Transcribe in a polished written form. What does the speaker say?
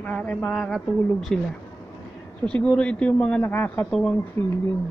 Ay makakatulog sila. So siguro ito yung mga nakakatuwang feeling.